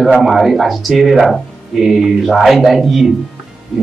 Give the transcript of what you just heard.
Mwari achiteerera zvaaida iye.